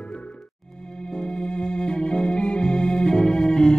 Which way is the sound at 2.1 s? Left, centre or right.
Left.